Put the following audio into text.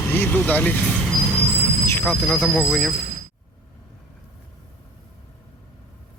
І йду далі чекати на замовлення.